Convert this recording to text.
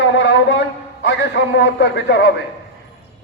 আমার আহ্বান, আগে সাম্য হত্যার বিচার হবে।